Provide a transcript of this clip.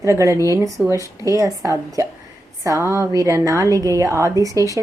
ಗಳನ್ನು ಎಣಿಸುವಷ್ಟೇ ಅಸಾಧ್ಯ. ಸಾವಿರ ನಾಲಿಗೆಯ ಆದಿಶೇಷ.